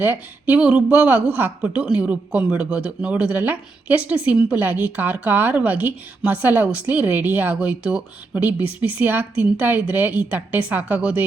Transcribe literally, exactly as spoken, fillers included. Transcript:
ನೀವು ರುಬ್ಬೋವಾಗೂ ಹಾಕ್ಬಿಟ್ಟು ನೀವು ರುಬ್ಕೊಂಬಿಡ್ಬೋದು. ನೋಡಿದ್ರಲ್ಲ, ಎಷ್ಟು ಸಿಂಪಲಾಗಿ ಖಾರ ಖಾರವಾಗಿ ಮಸಾಲ ಉಸ್ಲಿ ರೆಡಿ ಆಗೋಯ್ತು. ನೋಡಿ, ಬಿಸಿ ಬಿಸಿಯಾಗಿ ತಿಂತಾಯಿದ್ರೆ ಈ ತಟ್ಟೆ ಸಾಕಾಗೋದೇ.